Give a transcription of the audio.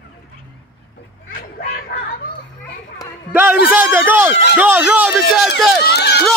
Dale, Vicente, go! Go, run, Vicente!